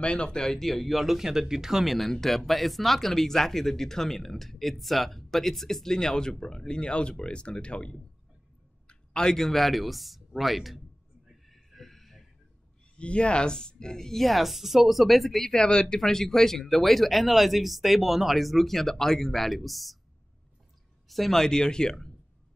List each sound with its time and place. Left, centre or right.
0.0 s speech: centre
11.4 s a sound: centre
12.9 s speech: left; by 15.5 s centre
15.5 s speech: centre
21.1 s speech: centre